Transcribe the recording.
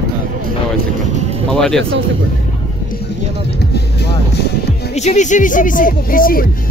Давай, Тигран. Молодец. Еще виси, виси, виси, виси.